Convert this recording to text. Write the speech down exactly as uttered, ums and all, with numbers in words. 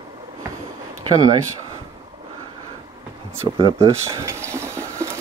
Kinda nice. Let's open up this.